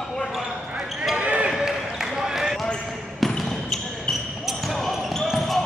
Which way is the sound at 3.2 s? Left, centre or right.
Centre.